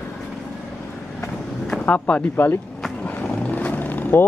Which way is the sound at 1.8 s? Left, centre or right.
Left.